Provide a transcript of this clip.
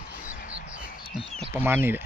ก็ประมาณนี้แหละ